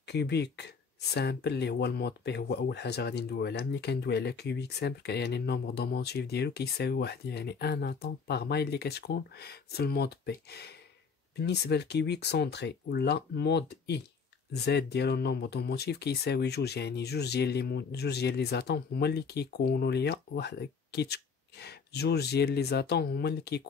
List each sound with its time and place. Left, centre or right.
0.0 s speech: left